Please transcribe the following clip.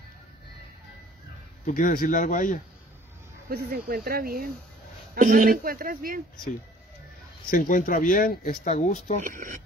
¿Tú quieres decirle algo a ella? Pues si se encuentra bien. ¿Mamá, te encuentras bien? Sí. Se encuentra bien, está a gusto.